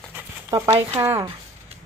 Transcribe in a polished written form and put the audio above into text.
ต่อไปค่ะ